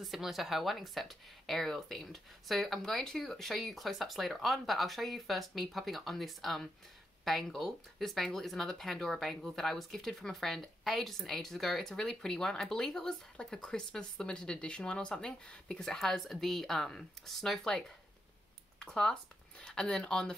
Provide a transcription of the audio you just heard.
Similar to her one, except Ariel themed. So I'm going to show you close-ups later on, but I'll show you first me popping on this bangle. This bangle is another Pandora bangle that I was gifted from a friend ages and ages ago. It's a really pretty one. I believe it was like a Christmas limited edition one or something, because it has the snowflake clasp, and then on the